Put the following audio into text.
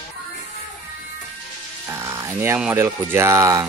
Nah, ini yang model kujang.